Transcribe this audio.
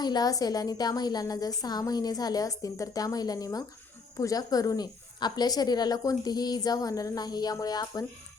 महिला असेल आणि त्या महिलांना जर 6 महिने झाले असतील तर त्या महिलांनी मग पूजा करू नये. आपल्या शरीराला कोणतीही इजा होणार नाही, यामुळे आपण.